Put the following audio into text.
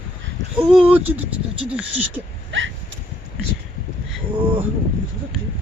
오, 찌들찌들 찌들 찌. 어, 이거 터졌지?